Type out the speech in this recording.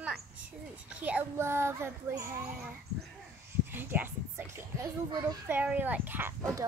Much. Isn't she cute? I love her blue hair. Her dress is so cute. And there's a little fairy like cat or dog.